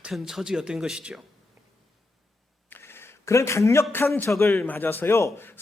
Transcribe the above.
같은 처지였던 것이죠. 그런 강력한 적을 맞아서요,